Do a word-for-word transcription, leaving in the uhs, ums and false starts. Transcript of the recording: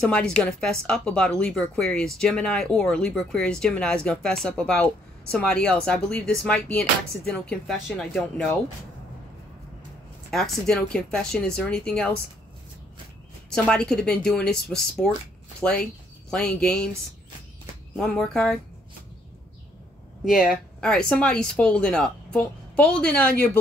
Somebody's gonna fess up about a Libra, Aquarius, Gemini, or Libra, Aquarius, Gemini is gonna fess up about somebody else. I believe this might be an accidental confession. I don't know. Accidental confession. Is there anything else? Somebody could have been doing this for sport, play, playing games. One more card. Yeah. All right. Somebody's folding up. Fold, folding on your